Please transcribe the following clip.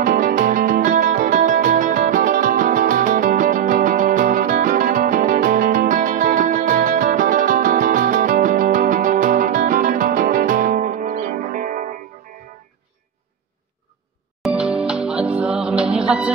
Ad ẓreɣ mani ɣa.